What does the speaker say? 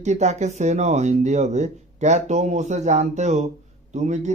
কি তাকে চেনো? হিন্দি হবে क्या तुम उसे जानते हो? তুমি কি